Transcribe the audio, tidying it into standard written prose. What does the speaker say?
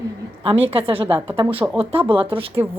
А мені кажеться, що да, тому що ота була трошки.